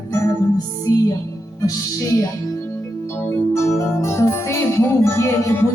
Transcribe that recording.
Тебе, Месія, Машія. То ти був, є і будеш.